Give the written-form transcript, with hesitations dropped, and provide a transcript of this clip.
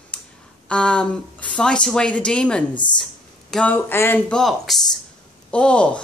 Fight away the demons. Go and box. Or